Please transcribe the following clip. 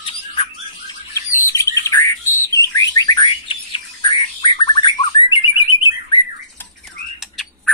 (no speech)